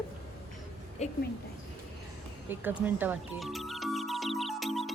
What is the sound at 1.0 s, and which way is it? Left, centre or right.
Speech, left.